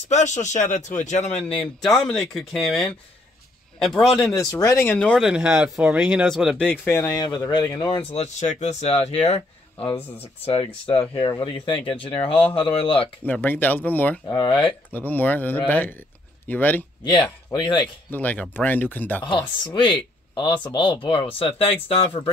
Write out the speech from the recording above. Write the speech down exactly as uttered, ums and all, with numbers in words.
Special shout out to a gentleman named Dominic who came in and brought in this Reading and Northern hat for me. He knows what a big fan I am of the Reading and Northern, so let's check this out here. Oh, this is exciting stuff here. What do you think, Engineer Hall? How do I look? Now bring it down a little bit more. All right. A little bit more. In the back. You ready? Yeah. What do you think? Look like a brand new conductor. Oh, sweet. Awesome. All aboard. So thanks, Don, for bringing